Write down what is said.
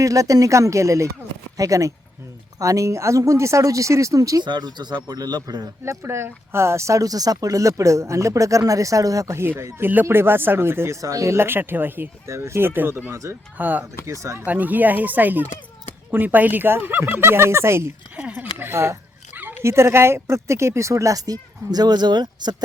सिरीजला त्यांनी काम केलेलं आहे, आहे का नाही? आणि अजून कोणती साडूची सिरीज तुमची? साडूचं सापडलं लफडं. लपड. हा, साडूचं सापडलं लपडं आणि लपडं करणारे साडू ह्या का हे हे लपडे बाद साडू इथं, हे लक्षात ठेवा हे. हे येतं. त्यावेळेस टकलं होतं माझं. हा. आता केस आले. आणि ही आहे सायली. कुणी पाहिली का? ही आहे सायली. हा, ही तर काय प्रत्येक एपिसोडला असती जवळजवळ 70.